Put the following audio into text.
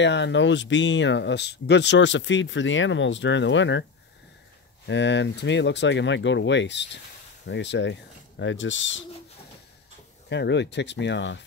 On those being a good source of feed for the animals during the winter. And to me, it looks like it might go to waste. Like I say, I just kind of really ticks me off.